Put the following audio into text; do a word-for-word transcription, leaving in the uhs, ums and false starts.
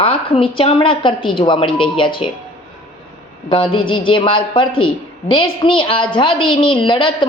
આંખ મિચામણા કરતી જોવા મળી રહ્યા છે. ગાંધીજી જે માર્ગ પરથી દેશની આઝાદીની લડત.